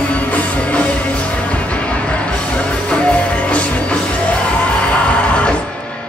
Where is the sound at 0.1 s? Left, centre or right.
Left.